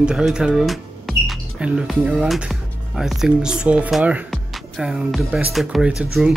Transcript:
In the hotel room and looking around, I think so far the best decorated room.